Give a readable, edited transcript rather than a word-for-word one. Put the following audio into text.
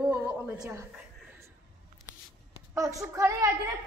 Olacak. Bak şu kare yerde.